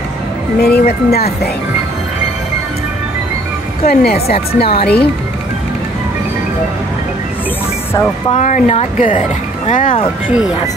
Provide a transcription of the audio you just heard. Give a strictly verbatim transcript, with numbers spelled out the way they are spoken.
Mini with nothing. Goodness, that's naughty. So far, not good. Oh, gee, that's